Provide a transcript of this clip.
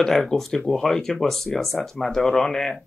در گفتگوهایی که با سیاستمداران.